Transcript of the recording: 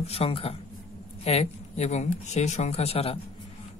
সংখ্যা 1 এবং সেই সংখ্যা ছাড়া।